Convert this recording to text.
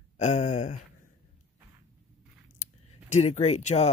Did a great job.